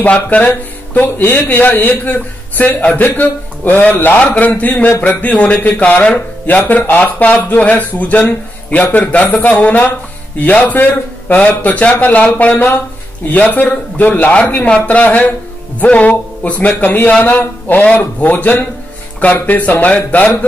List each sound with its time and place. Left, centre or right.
0.0 s a man's voice: left